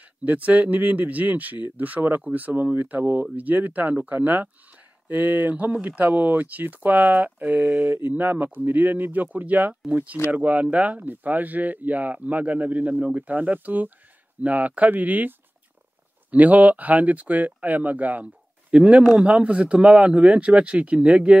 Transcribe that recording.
Ndetse n'ibindi byinshi dushobora kubisoma mu bitabo bigiye bitandukana, nko mu gitabo cyitwa Inama ku mirire n'ibyo kurya mu Kinyarwanda, ni paje ya 262, niho handitswe aya magambo. Imwe mu mpamvu zituma abantu benshi bacika intege.